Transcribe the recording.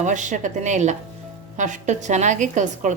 ಅವಶ್ಯಕತೆಯೇ ಇಲ್ಲ, ಅಷ್ಟು ಚೆನ್ನಾಗಿ ಕಲಿಸ್ಕೊಳ್ತಾ.